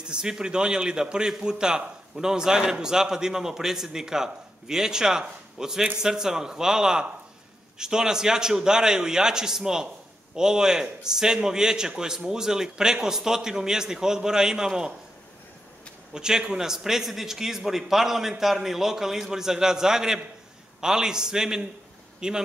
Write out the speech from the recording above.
Ste svi pridonijeli da prvi puta u Novom Zagrebu Zapad imamo predsjednika vijeća. Od sveg srca vam hvala. Što nas jače udaraju, jači smo. Ovo je sedmo vijeće koje smo uzeli, preko 100 mjesnih odbora imamo. Očekuju nas predsjednički izbori, parlamentarni, lokalni izbori za grad Zagreb, ali sve mi imam.